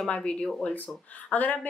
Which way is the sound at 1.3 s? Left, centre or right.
Left.